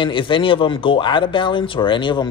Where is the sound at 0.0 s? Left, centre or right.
Centre.